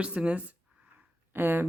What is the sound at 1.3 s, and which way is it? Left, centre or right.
Speech, right.